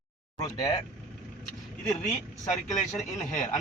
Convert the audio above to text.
అంటే ఇది recirculation in hair.